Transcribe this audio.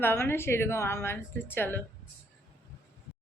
বাবা না সেরকম আমার। তো চলো।